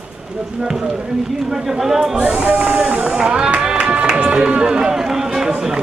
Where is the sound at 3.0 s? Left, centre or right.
Centre.